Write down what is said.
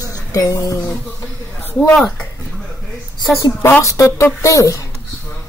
Dang. Look. Sassy boss tote.